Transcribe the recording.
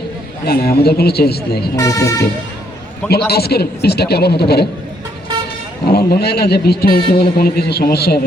না না, আমাদের কোনো চেঞ্জ নেই, আমাদের সেম টিম। মানে আজকের পিচটা কেমন হতে পারে? আমার মনে হয় না যে বৃষ্টি হয়েছে বলে কোনো কিছু সমস্যা হবে।